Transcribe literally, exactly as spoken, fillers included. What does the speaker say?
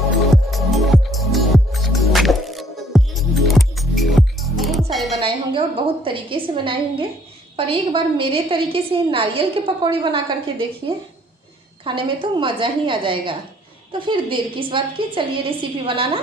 बहुत सारे बनाए होंगे और बहुत तरीके से बनाए होंगे, पर एक बार मेरे तरीके से नारियल के पकौड़े बना करके देखिए, खाने में तो मज़ा ही आ जाएगा। तो फिर देर किस बात की, चलिए रेसिपी बनाना।